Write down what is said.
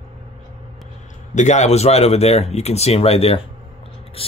The guy was right over there. You can see him right there.